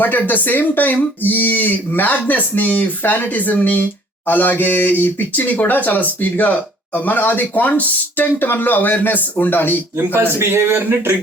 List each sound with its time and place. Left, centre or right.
0.0 s speech: left
10.0 s a man's voice: right